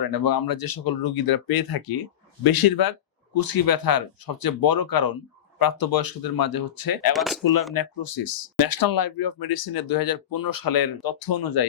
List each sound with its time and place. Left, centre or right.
0.1 s speech: left
7.1 s speech: centre
7.7 s speech: left